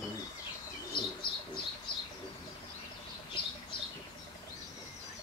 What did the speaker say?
(no speech)